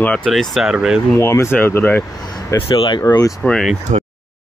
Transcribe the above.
Lot today's Saturday. It's warm as hell today. It feels like early spring.